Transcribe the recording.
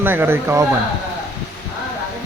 नाही करायची कवा पण.